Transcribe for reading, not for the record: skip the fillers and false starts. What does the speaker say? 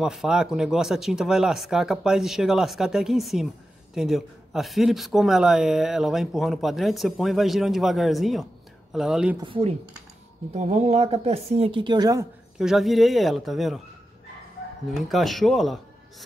Uma faca, o negócio, a tinta vai lascar, capaz de chegar a lascar até aqui em cima, entendeu? A Philips, como ela vai empurrando para dentro, você põe e vai girando devagarzinho, ó. Ela limpa o furinho. Então vamos lá com a pecinha aqui que eu já virei ela, tá vendo? Encaixou, ó lá.